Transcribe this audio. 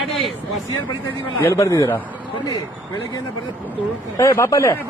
ಎಲ್ಲಿ ಬರ್ದಿದ್ದೀರಾ? ಬನ್ನಿ, ಬೆಳಗ್ಗೆಯಿಂದ ಬರೆದು. ಏ ಬಾಪಲ್ಲೇ.